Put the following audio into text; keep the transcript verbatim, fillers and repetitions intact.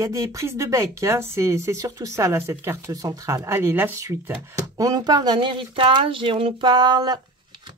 Il y a des prises de bec, hein, c'est surtout ça, là, cette carte centrale. Allez, la suite. On nous parle d'un héritage et on nous parle.